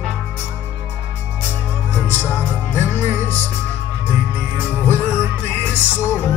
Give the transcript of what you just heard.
Those are the memories, they will be so.